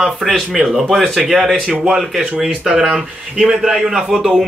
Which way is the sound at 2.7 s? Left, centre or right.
Centre.